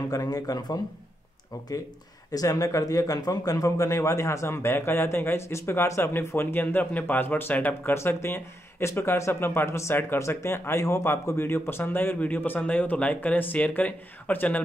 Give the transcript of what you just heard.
हम करेंगे confirm, okay, इसे हमने कर दिया कंफर्म। कंफर्म करने के बाद यहाँ से हम बैक आ जाते हैं गाइस। इस प्रकार से अपने फ़ोन के अंदर अपने पासवर्ड सेटअप कर सकते हैं, इस प्रकार से अपना पासवर्ड सेट कर सकते हैं। I hope आपको वीडियो पसंद आए। अगर वीडियो पसंद आई हो तो लाइक करें, शेयर करें और चैनल।